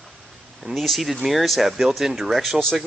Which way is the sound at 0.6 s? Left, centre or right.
Centre.